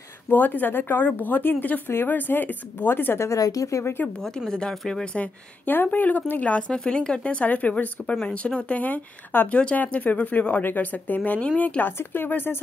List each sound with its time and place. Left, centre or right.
0.3 s a woman's voice: left
3.3 s speech: left
4.5 s speech: centre
5.1 s speech: left
6.7 s a woman's voice: centre; by 12.6 s left